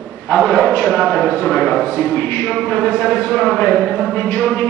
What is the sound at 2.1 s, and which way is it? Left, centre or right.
Speech, left.